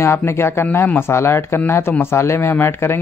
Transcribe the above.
आपने क्या करना है, मसाला ऐड करना है। तो मसाले में हम ऐड करेंगे।